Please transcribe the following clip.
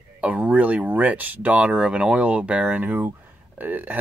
A really rich daughter of an oil baron who